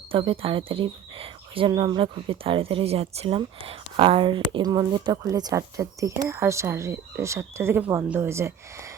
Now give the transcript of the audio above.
তবে তাড়াতাড়ি, ওই জন্য আমরা খুবই তাড়াতাড়ি যাচ্ছিলাম। আর এই মন্দিরটা খুলে 4টার দিকে আর 7:30টার দিকে বন্ধ হয়ে যায়।